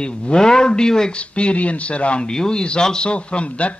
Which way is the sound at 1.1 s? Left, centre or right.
Left.